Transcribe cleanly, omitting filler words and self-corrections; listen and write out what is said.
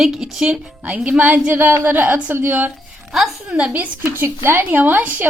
İçin hangi maceralara atılıyor? Aslında biz küçükler yavaş.